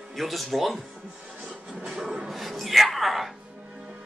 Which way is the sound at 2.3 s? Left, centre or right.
Centre.